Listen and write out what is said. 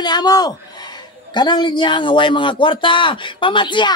Amo. Kanang linya nga way mga kwarta, pamatya.